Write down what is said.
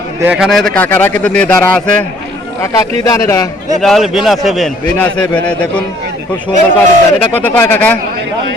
তো এখানে কাকারা কিন্তু নিয়ে দাঁড়া আছে। কাকা, কি ধান এটা? এটা হলো বিনা সেভেন। বিনা সেভেন। দেখুন, খুব সুন্দর করে ধান। এটা কত কয় কাকা?